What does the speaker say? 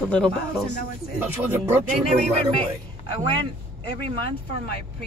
The little bottles. And that was it. That's why they brought to the room They never even made. right away. I went every month for my pre.